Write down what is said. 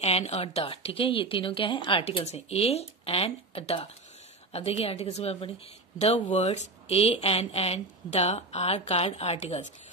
N और the, ठीक है। ये तीनों क्या है? आर्टिकल्स हैं, ए, एन, the. अब देखिए आर्टिकल्स के बारे में, the words a, an and the are called articles.